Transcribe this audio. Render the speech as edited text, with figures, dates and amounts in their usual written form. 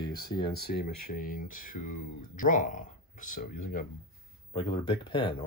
CNC machine to draw. So using a regular Bic pen.